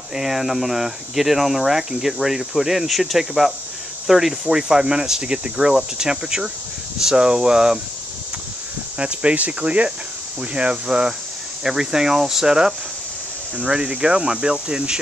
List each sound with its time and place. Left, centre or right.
0.1 s speech: centre
8.9 s speech: right